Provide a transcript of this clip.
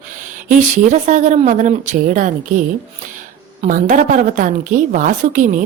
ఈ క్షీరసాగరం మదనం చేయడానికి మందర పర్వతానికి వాసుకిని